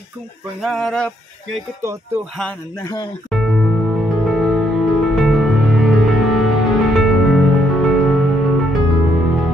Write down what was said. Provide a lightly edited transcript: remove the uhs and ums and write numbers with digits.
Kong pangarap, ngayon ko totohanan na.